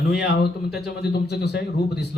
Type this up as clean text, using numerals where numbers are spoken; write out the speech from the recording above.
अनुयायी आहोत, मग त्याच्यामध्ये तुमचं कसं आहे, रूप दिसलं.